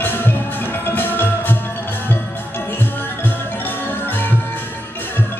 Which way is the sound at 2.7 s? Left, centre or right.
Left.